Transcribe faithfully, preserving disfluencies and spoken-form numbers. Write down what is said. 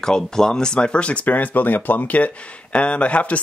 Called Plum. This is my first experience building a Plum kit, and I have to